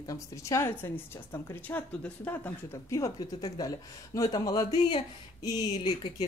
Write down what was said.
Там встречаются, они сейчас там кричат туда-сюда, там что-то пиво пьют и так далее. Но это молодые или какие-то.